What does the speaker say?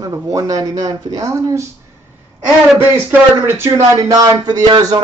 Out of 199 for the Islanders. And a base card number to 299 for the Arizona